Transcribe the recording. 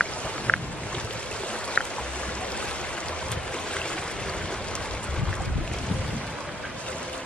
(no speech)